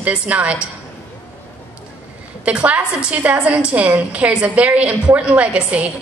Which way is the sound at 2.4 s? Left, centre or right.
Right.